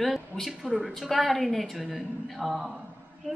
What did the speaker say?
50%를 추가 할인해주는.